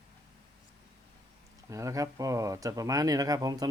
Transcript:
เอาละครับก็จะประมาณนี้นะครับผม